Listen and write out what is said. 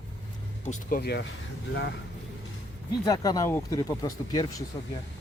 Pustkowia dla widza kanału, który po prostu pierwszy sobie